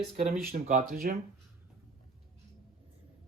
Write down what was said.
З керамічним картриджем.